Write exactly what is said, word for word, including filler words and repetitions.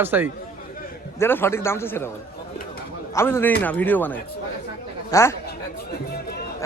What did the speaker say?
ব্যবসায়ী, যেটা সঠিক দাম সেটা বল। আমি তো নেই না, ভিডিও বানাই। হ্যাঁ।